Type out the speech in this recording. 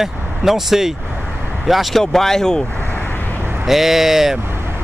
Não sei. Eu acho que é o bairro.